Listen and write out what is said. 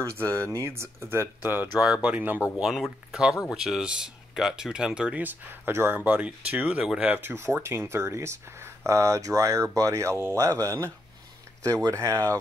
The needs that Dryer Buddy number 1 would cover, which is got two 1030s, a Dryer Buddy 2 that would have two 1430s, Dryer Buddy 11 that would have